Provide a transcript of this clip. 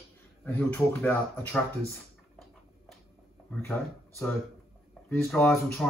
And he'll talk about attractors. Okay, so these guys will try